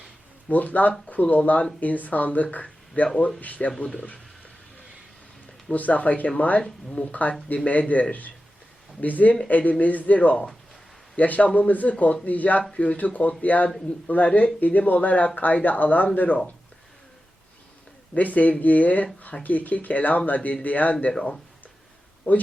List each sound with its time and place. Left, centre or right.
0.4 s speech: left
5.7 s speech: left
12.7 s speech: left
13.1 s speech: left
18.1 s speech: left
22.3 s speech: left